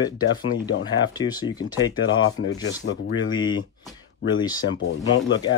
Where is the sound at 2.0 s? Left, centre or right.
Left.